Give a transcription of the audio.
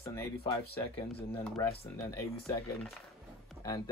And 85 seconds, and then rest, and then 80 seconds. And